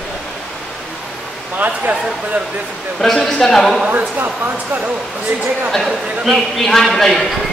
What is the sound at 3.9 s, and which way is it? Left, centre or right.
Speech, right.